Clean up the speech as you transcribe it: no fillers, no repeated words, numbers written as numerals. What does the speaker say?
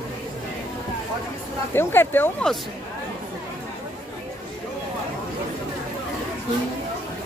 Tem um cartão, moço?